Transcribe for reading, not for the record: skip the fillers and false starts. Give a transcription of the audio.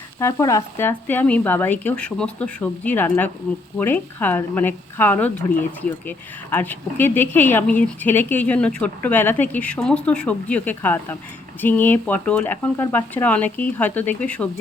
তারপর আস্তে আস্তে আমি বাবাইকেও সমস্ত সবজি রান্না করে মানে খাওয়ানো ধরিয়েছি ওকে। আর ওকে দেখেই আমি ছেলেকে এই জন্য ছোট্টবেলা থেকে সমস্ত সবজি ওকে খাওয়াতাম, ঝিঙে, পটল। এখনকার বাচ্চারা অনেকেই হয়তো দেখবে সবজি।